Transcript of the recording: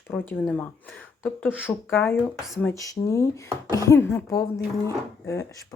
Шпротів нема. Тобто шукаю смачні і наповнені шпроти.